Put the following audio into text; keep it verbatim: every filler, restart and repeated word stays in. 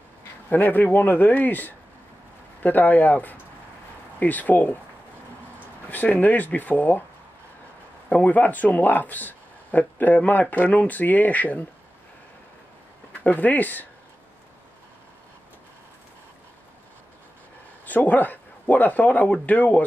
And every one of these that I have is full. I've seen these before, and we've had some laughs at uh, my pronunciation of this. So what I, what I thought I would do was